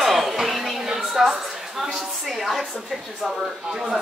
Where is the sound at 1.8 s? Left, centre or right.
Centre.